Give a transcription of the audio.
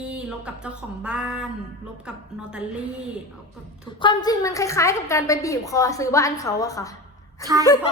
รบกับเจ้าของบ้าน รบกับโนตารี่รบกับทุก ความจริงมันคล้ายๆ กับการไปบีบคอซื้อบ้านเขาอะค่ะ ใช่เพราะ